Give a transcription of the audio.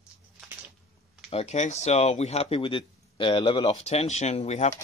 Okay, so we're happy with the level of tension. We have